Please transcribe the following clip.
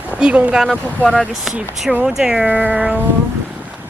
이 공간은 폭발하기 10초 전.